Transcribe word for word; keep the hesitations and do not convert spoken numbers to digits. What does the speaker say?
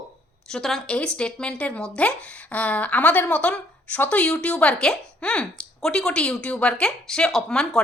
সুতরাং এই স্টেটমেন্টের মধ্যে আমাদের মতন শত ইউটিউবারকে, হুম, কোটি কোটি ইউটিউবারকে সে অপমান করে।